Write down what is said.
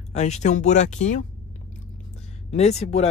A gente tem um buraquinho. Nesse buraquinho